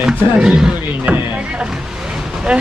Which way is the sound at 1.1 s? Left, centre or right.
Right.